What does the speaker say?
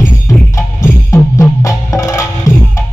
(no speech)